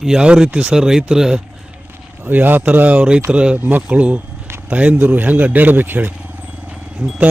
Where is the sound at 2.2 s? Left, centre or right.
Right.